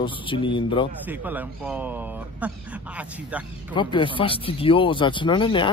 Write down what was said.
Cilindro. Sì, quella è un po' acida. Proprio è fastidiosa, cioè non è neanche.